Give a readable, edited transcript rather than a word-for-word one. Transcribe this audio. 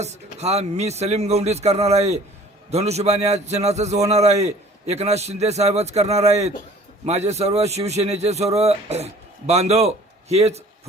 हा मी सलीम गवंडीच करणार आहे. धनुष्यबाण या चिन्हाचंच होणार आहे. एकनाथ शिंदे साहेबच करणार आहेत. माझे सर्व शिवसेनेचे सर्व बांधव हेच.